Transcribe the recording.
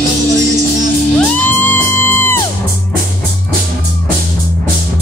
모르겠지만.